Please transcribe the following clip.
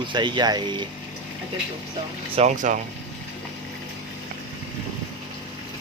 ไซส์ใหญ่ อาจจะสูงสอง สองสอง